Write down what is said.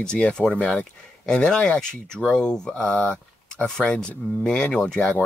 ZF automatic. And then I actually drove a friend's manual Jaguar.